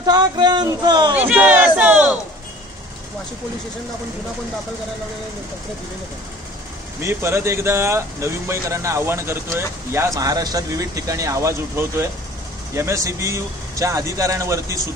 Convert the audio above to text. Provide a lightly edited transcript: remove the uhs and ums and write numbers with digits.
ठाकरेंचा विजय असो. वाशी पोलीस स्टेशनला आपण गुन्हा पण दाखल करायला लावलेला आहे, पत्र दिलेलं आहे. मी परत एकदा नवी मुंबईकरांना आवाहन करतोय, या महाराष्ट्रात विविध ठिकाणी आवाज उठवतोय, MSEBच्या अधिकाऱ्यांवरती.